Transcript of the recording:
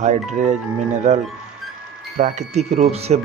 हाइड्रेज, mineral प्राकृतिक रूप से।